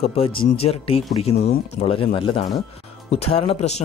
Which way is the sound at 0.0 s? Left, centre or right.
Left.